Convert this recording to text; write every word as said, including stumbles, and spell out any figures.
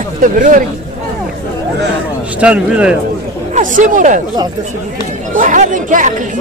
تبروري. شتان ولاية. السي مراد. وحاضن كعقل.